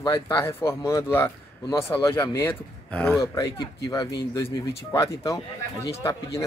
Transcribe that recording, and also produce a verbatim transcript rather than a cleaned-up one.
Vai estar reformando lá o nosso alojamento ah. para a equipe que vai vir em dois mil e vinte e quatro. Então a gente está pedindo